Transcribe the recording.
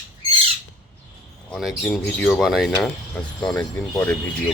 অনেকদিন ভিডিও বানাই না, আজকে অনেকদিন পরে ভিডিও।